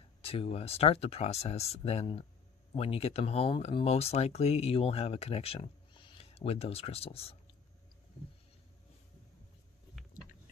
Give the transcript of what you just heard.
to start the process, then when you get them home, most likely you will have a connection with those crystals.